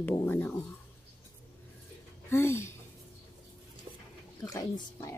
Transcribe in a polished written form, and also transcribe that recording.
Bunga na oh. Ay. Kaka-inspire.